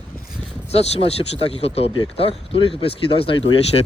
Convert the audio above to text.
Zatrzymać się przy takich oto obiektach, w których w Beskidach znajduje się